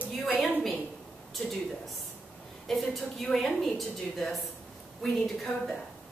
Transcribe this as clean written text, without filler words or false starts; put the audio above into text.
You and me to do this. If it took you and me to do this, we need to code that.